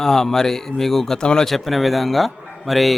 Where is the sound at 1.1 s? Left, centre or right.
Centre.